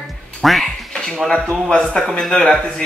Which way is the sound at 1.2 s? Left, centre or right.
Centre.